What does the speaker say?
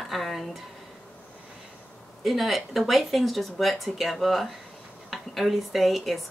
And you know, the way things just work together, I can only say is